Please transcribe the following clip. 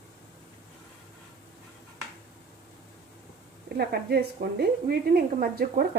ఇలా కట్ చేసుకోండి. వీటిని ఇంకా మధ్యకు కూడా.